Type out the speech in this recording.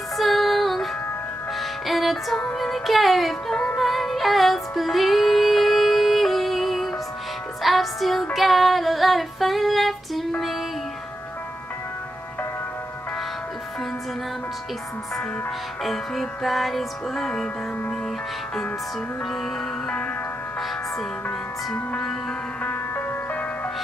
Song, and I don't really care if nobody else believes, 'cause I've still got a lot of fight left in me. New friends and I'm chasing sleep. Everybody's worried about me. In too deep, say I'm in too deep.